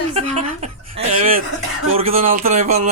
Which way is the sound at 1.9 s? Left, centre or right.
Centre.